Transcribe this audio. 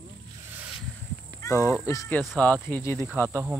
तो इसके साथ ही जी दिखाता हूँ।